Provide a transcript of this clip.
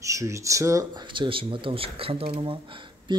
水车，这个什么东西看到了吗？